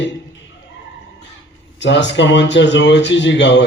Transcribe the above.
चास कमानच्या जवळची जी गावं.